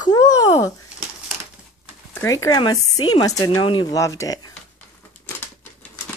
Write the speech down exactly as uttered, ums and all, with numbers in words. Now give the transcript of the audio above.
Cool. Great Grandma C must have known you loved it.